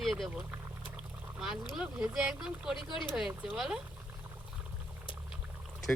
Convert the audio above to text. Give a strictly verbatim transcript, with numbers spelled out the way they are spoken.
দিয়ে দেবো। মাছগুলো ভেজে একদম কড়ি কড়ি হয়েছে, বলো। ঠিক।